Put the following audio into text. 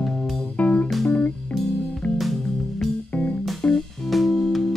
(no speech)